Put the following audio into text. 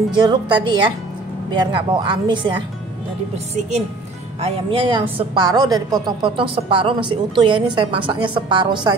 Jeruk tadi ya, biar nggak bau amis ya. Udah dibersihin ayamnya yang separuh dari potong-potong, separuh masih utuh ya. Ini saya masaknya separuh saja.